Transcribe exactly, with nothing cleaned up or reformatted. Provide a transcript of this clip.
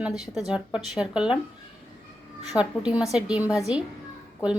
আপনাদের সাথে ঝটপট শেয়ার করলাম সরপুঁটি মাছের ডিম ভাজি।